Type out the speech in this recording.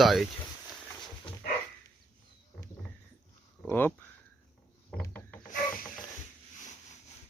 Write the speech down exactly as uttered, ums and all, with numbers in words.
Оп.